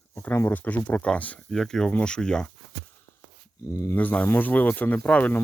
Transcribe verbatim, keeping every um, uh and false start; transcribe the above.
Окремо розкажу про КАС, як його вношу я. Не знаю, можливо, це неправильно.